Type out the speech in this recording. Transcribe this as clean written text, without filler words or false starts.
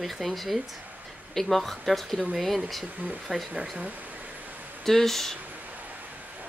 Gewicht heen zit. Ik mag 30 kilo mee en ik zit nu op 35. Dus.